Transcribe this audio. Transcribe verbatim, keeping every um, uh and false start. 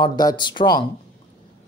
Not that strong.